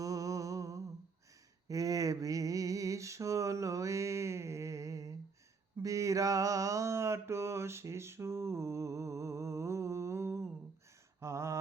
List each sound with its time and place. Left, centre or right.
0.0 s humming: right
1.6 s mantra: right
11.2 s a sound: right